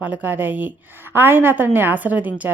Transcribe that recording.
పాలు కారాయి. ఆయన అతన్ని ఆశీర్వదించారు.